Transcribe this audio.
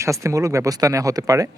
শাস্তিমূলক ব্যবস্থা নেওয়া হতে পারে।